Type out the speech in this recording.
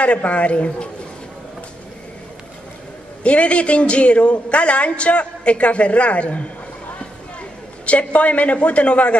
Pari. I viditi in giru ca Lancia e ca Ferrari. C'è poi me niputi nu